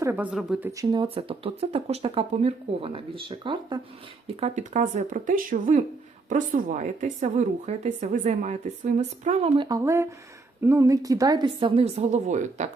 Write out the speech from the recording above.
Треба зробити, чи не оце. Тобто це також така поміркована більше карта, яка підказує про те, що ви просуваєтеся, ви рухаєтеся, ви займаєтесь своїми справами, але, ну, не кидайтеся в них з головою. Так.